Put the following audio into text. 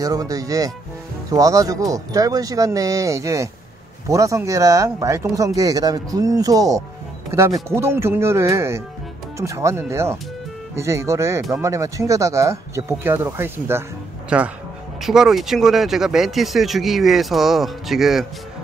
여러분들 이제 와가지고 짧은 시간 내에 이제 보라성게랑 말똥성게, 그 다음에 군소, 그 다음에 고동 종류를 좀 잡았는데요. 이제 이거를 몇 마리만 챙겨다가 이제 복귀하도록 하겠습니다. 자, 추가로 이 친구는 제가 멘티스 주기 위해서 지금